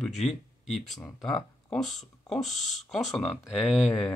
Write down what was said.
De Y, tá? Consonante.